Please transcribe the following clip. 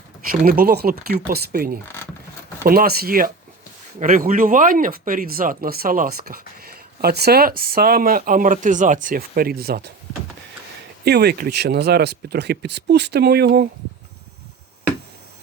Щоб не було хлопків по спині. У нас є регулювання вперед-зад на салазках, а це саме амортизація вперед-зад. І виключено. Зараз трохи підспустимо його.